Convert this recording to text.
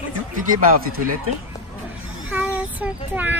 Wie geht man auf die Toilette?